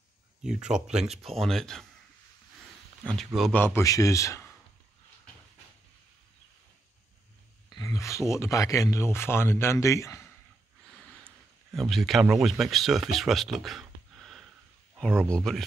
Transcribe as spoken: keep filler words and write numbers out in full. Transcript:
New drop links put on it, anti-roll bar bushes, and the floor at the back end is all fine and dandy. Obviously the camera always makes surface rust look horrible, but it's